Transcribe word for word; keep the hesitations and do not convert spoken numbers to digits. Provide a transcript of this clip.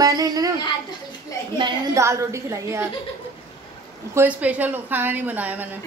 मैंने इन्हें मैंने दाल रोटी खिलाई है यार, कोई स्पेशल खाना नहीं बनाया मैंने।